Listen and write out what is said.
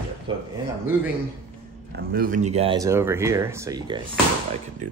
Plugged in. I'm moving you guys over here so you guys see if I can do.